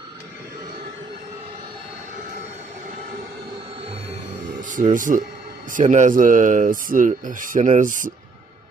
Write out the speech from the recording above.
44，现在是四，现在是四。